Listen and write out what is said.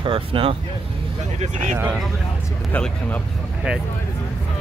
Turf now. The Pelican up ahead.